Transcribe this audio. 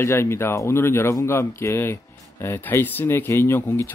알자입니다. 오늘은 여러분과 함께 다이슨의 개인용.